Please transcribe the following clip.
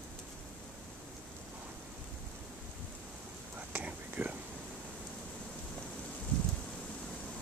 That can't be good.